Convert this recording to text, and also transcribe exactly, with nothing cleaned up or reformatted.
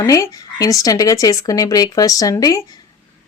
ఇన్స్టెంట్గా చేసుకునే బ్రేక్ఫాస్ట్ అండి.